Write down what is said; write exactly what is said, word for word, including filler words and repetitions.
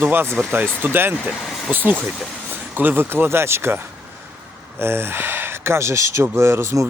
До вас звертаюсь, студенти, послухайте, коли викладачка е, каже, щоб розмовляти.